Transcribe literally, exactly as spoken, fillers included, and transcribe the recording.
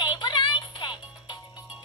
Say what I say.